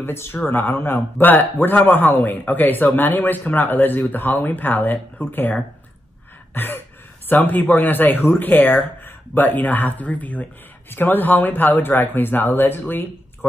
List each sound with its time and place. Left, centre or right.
0.0 s a man's voice: left
6.5 s a sound: left
7.2 s speech: left